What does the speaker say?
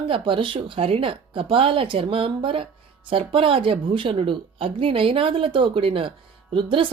పరశు హరిణ కపాల చర్మాంబర సర్పరాజ భూషణుడు అగ్ని నయనాదులతో కూడిన రుద్ర.